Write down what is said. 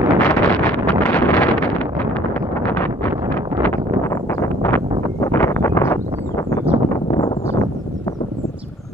(no speech)